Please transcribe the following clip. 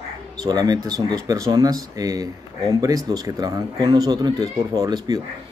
Solamente son dos personas, hombres, los que trabajan con nosotros. Entonces, por favor, les pido.